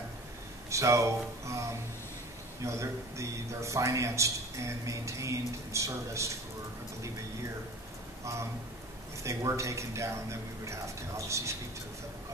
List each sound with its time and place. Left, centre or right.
0.7 s a man's voice: right
9.2 s a man's voice: right